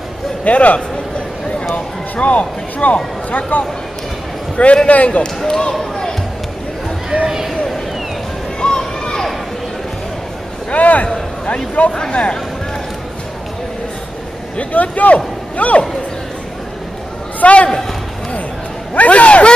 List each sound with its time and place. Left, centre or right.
0.5 s speech: left
2.1 s speech: left
4.8 s speech: left
5.2 s speech: centre
7.2 s speech: centre
8.5 s a sound: left
10.7 s a man's voice: left
14.6 s speech: left
17.4 s a man's voice: left
18.9 s speech: left